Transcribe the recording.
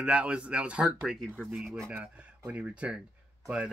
That was heartbreaking for me when he returned. But